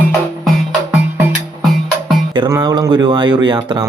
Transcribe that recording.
എറണാകുളം ഗുരുവായൂർ യാത്ര.